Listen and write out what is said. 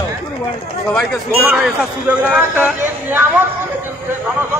সবাইকে সুযোগ, এসার সুযোগ দাও একটা।